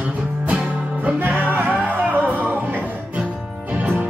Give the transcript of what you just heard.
From now on.